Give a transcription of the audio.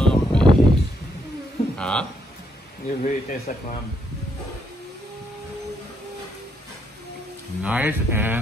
Huh? You really taste the clam. Nice and